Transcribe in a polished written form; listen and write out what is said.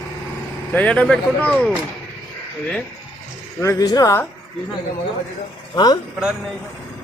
చేయడం పెట్టుకుంటున్నావు. ఇది నువ్వు తీసినావా? ఆ? ఇక్కడ.